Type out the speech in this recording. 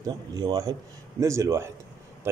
اللي هي 1، نزل 1.